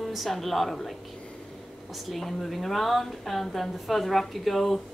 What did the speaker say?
And a lot of like bustling and moving around. And then the further up you go,